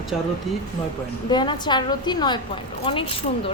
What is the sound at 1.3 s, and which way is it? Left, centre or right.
A woman's voice, centre.